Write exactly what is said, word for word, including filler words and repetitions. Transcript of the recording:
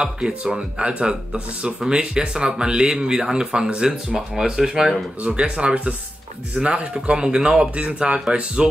Abgeht so. Und Alter, das ist so für mich, gestern hat mein Leben wieder angefangen, Sinn zu machen, weißt du, was ich meine? Ja, Mann. So gestern habe ich das, diese Nachricht bekommen und genau ab diesem Tag war ich so.